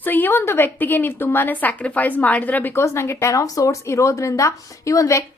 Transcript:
So ಈ ಒಂದು ವ್ಯಕ್ತಿಗೆ ನೀವು ತುಂಬಾನೇ ಸ್ಯಾಕ್ರಿಫೈಸ್ ಮಾಡಿದ್ರೆ, because ನಂಗೆ ಟೆನ್ ಆಫ್ ಸೋರ್ಡ್ಸ್ ಇರೋದ್ರಿಂದ ಈ ಒಂದು ವ್ಯಕ್ತಿ.